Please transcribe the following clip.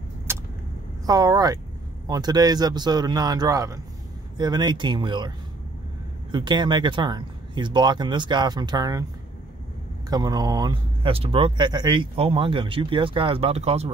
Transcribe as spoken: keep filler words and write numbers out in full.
All right, on today's episode of Non-Driving, we have an eighteen-wheeler who can't make a turn. He's blocking this guy from turning. Coming on Estabrook. Eight, oh my goodness, U P S guy is about to cause a wreck.